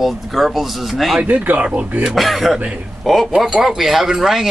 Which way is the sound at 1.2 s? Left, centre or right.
Right.